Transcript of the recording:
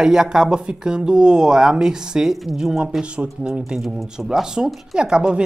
Aí acaba ficando à mercê de uma pessoa que não entende muito sobre o assunto e acaba